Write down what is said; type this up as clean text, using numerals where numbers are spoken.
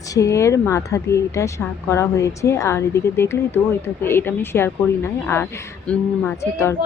মাছের মাথা দিয়ে এটা শাক করা হয়েছে। আর এদিকে দেখলেই তো ওই এটা আমি শেয়ার করি নাই। আর মাছের তরকারি।